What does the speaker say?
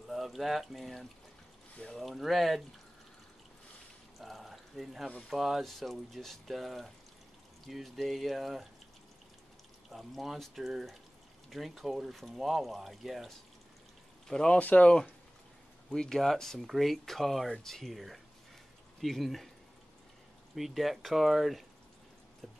Love that, man. Yellow and red. They didn't have a vase, so we just used a monster drink holder from Wawa, I guess. But also, we got some great cards here. If you can read that card, the